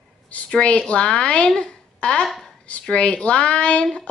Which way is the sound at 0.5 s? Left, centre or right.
Left.